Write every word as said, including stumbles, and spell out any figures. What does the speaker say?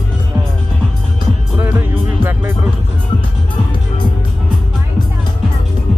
ପୁରା ଏଇଟା ୟୁଭି ବ୍ୟାକଲାଇଟ୍ରେ ଉଠୁଛି।